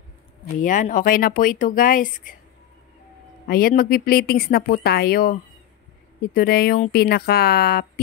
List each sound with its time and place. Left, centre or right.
0.6 s speech: left
3.4 s speech: left